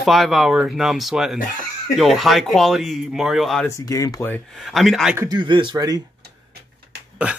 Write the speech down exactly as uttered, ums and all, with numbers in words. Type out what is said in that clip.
Five hour, now I'm sweating. Yo, high quality Mario Odyssey gameplay. I mean, I could do this. Ready?